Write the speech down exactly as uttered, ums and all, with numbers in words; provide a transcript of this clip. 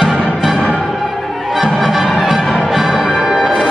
(no speech)